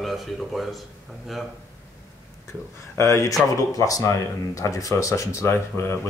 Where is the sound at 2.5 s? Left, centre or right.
Left.